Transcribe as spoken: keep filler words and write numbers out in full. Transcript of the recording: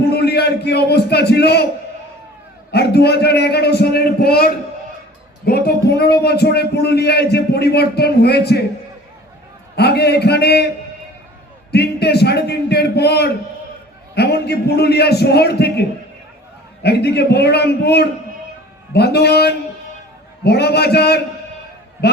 পুরুলিয়ার কি অবস্থা ছিল আর দু হাজার এগারো সালের পর গত পনেরো বছরে পুরুলিয়ায় যে পরিবর্তন হয়েছে, আগে এখানে তিনটে সাড়ে তিনটের পর এমনকি পুরুলিয়া শহর থেকে একদিকে বলরামপুর, বান্দোয়ান, বড়বাজার।